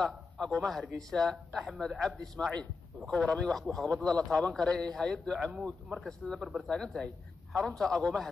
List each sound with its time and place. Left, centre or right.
0.0 s a man's voice: centre